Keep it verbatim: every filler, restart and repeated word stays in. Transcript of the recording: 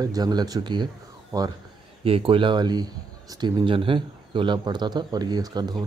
जंग लग चुकी है और ये कोयला वाली स्टीम इंजन है, कोयला पड़ता था और ये इसका धोर।